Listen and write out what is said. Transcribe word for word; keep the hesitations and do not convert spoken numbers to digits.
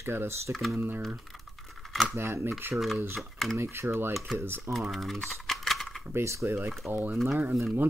Gotta stick him in there like that. Make sure his and make sure like his arms are basically like all in there. And then once